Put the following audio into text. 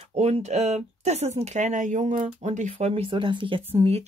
Und das ist ein kleiner Junge und ich freue mich so, dass ich jetzt ein Mädchen